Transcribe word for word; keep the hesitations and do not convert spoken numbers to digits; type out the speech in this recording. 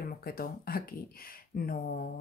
El mosquetón aquí no,